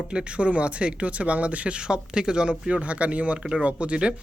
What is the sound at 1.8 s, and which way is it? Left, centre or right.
Speech, centre.